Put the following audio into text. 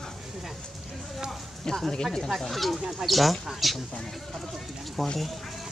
你看， នេះសុំគេ 他给他吃的，你看他就 បាទ សុំស្គាល់ទេ។